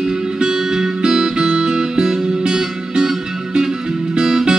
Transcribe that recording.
(no speech)